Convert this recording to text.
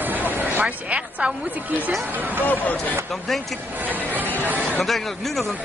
Maar als je echt zou moeten kiezen? Dan denk ik dat ik nu nog een